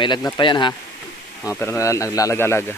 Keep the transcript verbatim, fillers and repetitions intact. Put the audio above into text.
May lagnat pa yan ha. Oh, pero naglalagalag.